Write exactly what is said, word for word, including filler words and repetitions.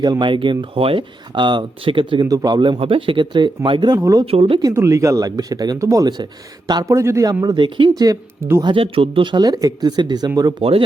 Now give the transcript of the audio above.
Migrant হয়, সেক্ষেত্রে কিন্তু প্রবলেম হবে। সেক্ষেত্রে মাইগ্রেন্ট হলেও চলবে, কিন্তু লিগাল লাগবে, সেটা কিন্তু বলেছে। তারপরে যদি আমরা দেখি যে দু হাজার চোদ্দো সালের একত্রিশে ডিসেম্বরের পরে।